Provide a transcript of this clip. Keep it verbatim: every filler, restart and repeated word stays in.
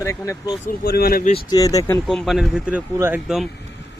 এখানে প্রচুর পরিমাণে বৃষ্টি, এই দেখেন কোম্পানির ভিতরে পুরো একদম।